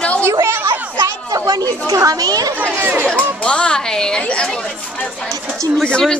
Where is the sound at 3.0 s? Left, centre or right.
Left.